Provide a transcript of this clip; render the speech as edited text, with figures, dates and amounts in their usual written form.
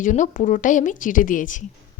জন্য পুরোটাই আমি চিটে দিয়েছি।